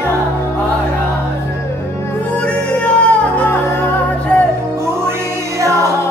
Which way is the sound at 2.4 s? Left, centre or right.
Centre.